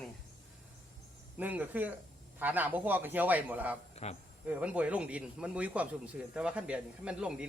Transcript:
หนึ่งก็คือฐานะบ่พอก็เหี่ยวไว้หมดแล้วครับ ครับ เออมันบ่ได้ลงดิน มันบ่มีความชุ่มชื้นแต่ว่าขั้นแบบนี้คันมันลงดิน